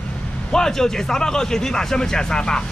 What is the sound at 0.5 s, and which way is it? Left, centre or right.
Speech, centre.